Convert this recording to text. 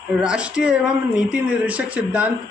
राष्ट्रीय एवं नीति निर्देशक सिद्धांत।